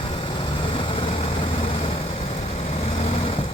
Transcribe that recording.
(no speech)